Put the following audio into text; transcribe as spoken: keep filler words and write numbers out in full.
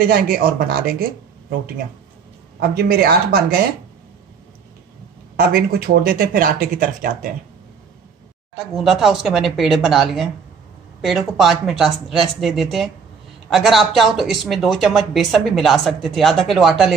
जाएंगे और बना लेंगे रोटियां। अब जी मेरे आठ बन गए हैं। अब इनको छोड़ देते हैं, फिर आटे की तरफ जाते हैं। आटा गूंदा था उसके मैंने पेड़े बना लिए हैं। पेड़ों को पाँच मिनट रेस्ट दे देते हैं। अगर आप चाहो तो इसमें दो चम्मच बेसन भी मिला सकते थे। आधा किलो आटा ले।